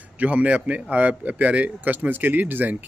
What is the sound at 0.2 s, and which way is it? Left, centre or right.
A man's voice, right.